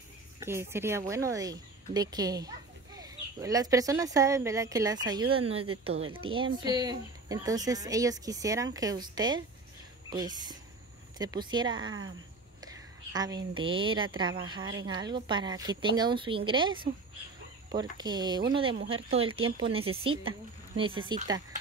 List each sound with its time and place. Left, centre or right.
0.4 s a woman's voice: centre
13.1 s a woman's voice: centre